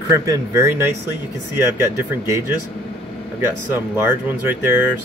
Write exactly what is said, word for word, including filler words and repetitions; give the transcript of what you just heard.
Crimp in very nicely. You can see I've got different gauges. I've got some large ones right there,